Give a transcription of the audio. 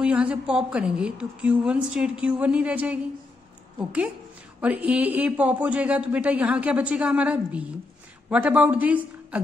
यहाँ से पॉप करेंगे तो Q1 state Q1 ही रह जाएगी, ओके। और ए ए पॉप हो जाएगा तो बेटा यहाँ क्या बचेगा हमारा B। What about this?